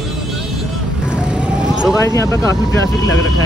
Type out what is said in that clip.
तो गाइस यहाँ पे काफ़ी ट्रैफिक लग रखा है।